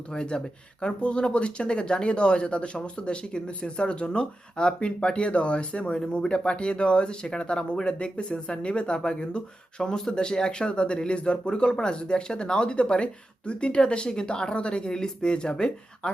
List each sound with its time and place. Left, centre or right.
0.1 s speech: left